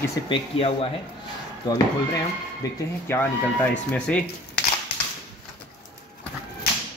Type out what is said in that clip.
से पैक किया हुआ है। तो अभी खोल रहे हैं हम, देखते हैं क्या निकलता है इसमें से।